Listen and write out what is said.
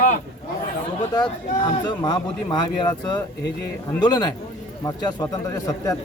सोबतच आमचं महाबोधी महाविहाराचं हे जे आंदोलन आहे, मागच्या स्वातंत्र्याच्या